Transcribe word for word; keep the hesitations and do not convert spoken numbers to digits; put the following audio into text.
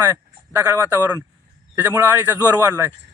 आहे, ढगाळ वातावरण, त्याच्यामुळे आळीचा जोर वाढला आहे.